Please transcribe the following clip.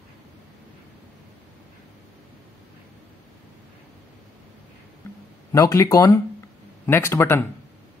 Now click on next button.